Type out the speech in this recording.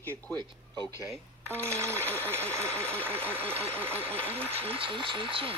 It quick, okay? O O O O O O O O O O O O O O O H H H H.